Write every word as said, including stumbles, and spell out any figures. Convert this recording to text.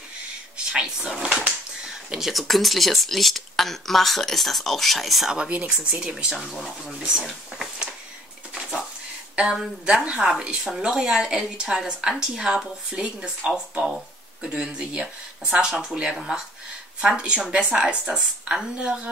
Scheiße. Wenn ich jetzt so künstliches Licht anmache, ist das auch scheiße. Aber wenigstens seht ihr mich dann so noch so ein bisschen. So. Ähm, dann habe ich von L'Oreal Elvital das Anti-Haarbruch pflegendes Aufbaugedönse hier. Das Haarshampoo leer gemacht. Fand ich schon besser als das andere.